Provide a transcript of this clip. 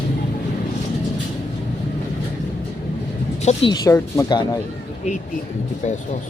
Sa t-shirt, magkano? 80. 80 pesos.